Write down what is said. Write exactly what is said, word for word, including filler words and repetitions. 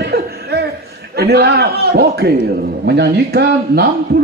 Inilah Bokir menyanyikan enam puluh.